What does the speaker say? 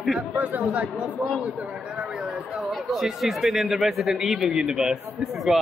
At first I was like, what's wrong with her? And then I realized, oh, of course. She's been in the Resident Evil universe. This is why.